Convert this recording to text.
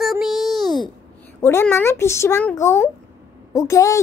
뜸이. 오랜만에 PC방 go. 오케이.